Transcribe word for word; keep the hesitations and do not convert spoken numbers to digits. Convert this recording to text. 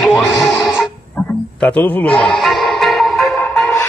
Tá todo o volume, ó.